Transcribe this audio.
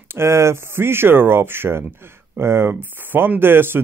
Fissure eruption from the